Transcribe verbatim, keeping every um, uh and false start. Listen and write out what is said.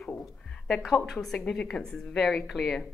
Their cultural significance is very clear.